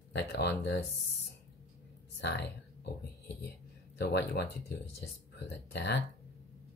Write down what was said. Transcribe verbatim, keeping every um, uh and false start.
Like on this side over here. So what you want to do is just put like that.